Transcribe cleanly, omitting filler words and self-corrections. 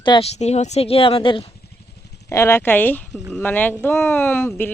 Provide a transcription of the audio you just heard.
আসছি হচ্ছে গিয়ে আমাদের এলাকায়, মানে একদম।